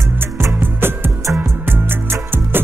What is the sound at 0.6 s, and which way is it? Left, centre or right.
Music, right.